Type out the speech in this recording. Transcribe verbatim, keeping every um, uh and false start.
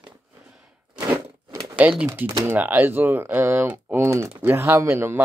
Er liebt die Dinger. Also, äh, und wir haben ja normal.